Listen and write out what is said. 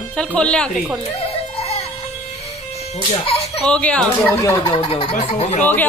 चल खोल ले, आके खोल ले। हो गया हो गया हो गया हो गया हो गया हो गया। बस हो गया। हो गया।